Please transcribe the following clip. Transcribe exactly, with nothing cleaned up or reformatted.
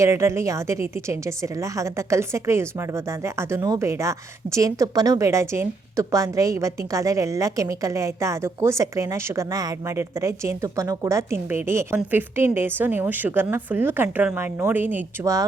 ಎರಡರಲ್ಲೂ ಯಾವುದೇ ರೀತಿ ಚೇಂಜಸ್ ಇರಲ್ಲ. ಹಾಗಂತ ಕಲ್ ಸಕ್ಕರೆ ಯೂಸ್ ಮಾಡ್ಬೋದಾ ಅಂದರೆ ಅದೂ ಬೇಡ, ಜೇನುತುಪ್ಪನೂ ಬೇಡ. ಜೇನುತುಪ್ಪ ಅಂದರೆ ಇವತ್ತಿನ ಕಾಲದಲ್ಲಿ ಎಲ್ಲ ಕೆಮಿಕಲ್ಲೇ ಆಯಿತಾ, ಅದಕ್ಕೂ ಸಕ್ಕರೆನ ಶುಗರ್ನ ಆ್ಯಡ್ ಮಾಡಿರ್ತಾರೆ. ಜೇನುತುಪ್ಪನೂ ಕೂಡ ತಿನ್ನಬೇಡಿ. ಒಂದು ಫಿಫ್ಟೀನ್ ಡೇಸು ನೀವು ಶುಗರ್ನ ಫುಲ್ ಕಂಟ್ರೋಲ್ ಮಾಡಿ ನೋಡಿ, ನಿಜವಾಗ್ಲೂ.